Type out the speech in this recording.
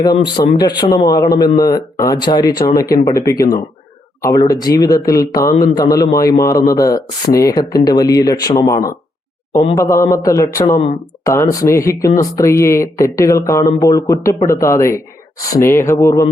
സ്നേഹം സംരക്ഷണമാകണമെന്ന് ആചാര്യ ചാണക്യൻ പഠിപ്പിക്കുന്നു. അവളുടെ ജീവിതത്തിൽ താങ്ങും തണലുമായി മാറുന്നത് സ്നേഹത്തിന്റെ വലിയ ലക്ഷണമാണ്. ഒമ്പതാമത്തെ ലക്ഷണം, താൻ സ്നേഹിക്കുന്ന സ്ത്രീയെ തെറ്റുകൾ കാണുമ്പോൾ കുറ്റപ്പെടുത്താതെ സ്നേഹപൂർവം.